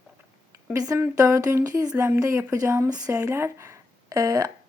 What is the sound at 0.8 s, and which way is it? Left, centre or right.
Speech, right.